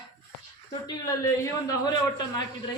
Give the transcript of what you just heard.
ತೊಟ್ಟಿಗಳಲ್ಲಿ ಈ ಒಂದು ಅವರೆ ಒಟ್ಟನ್ನು ಹಾಕಿದ್ರೆ.